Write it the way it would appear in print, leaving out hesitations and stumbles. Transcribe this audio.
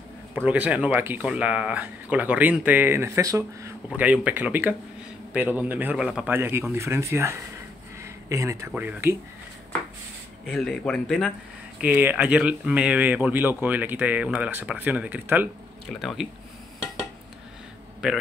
Por lo que sea, no va aquí con la corriente en exceso o porque hay un pez que lo pica. Pero donde mejor va la papaya aquí con diferencia es en este acuario de aquí. Es el de cuarentena, que ayer me volví loco y le quité una de las separaciones de cristal, que la tengo aquí. Pero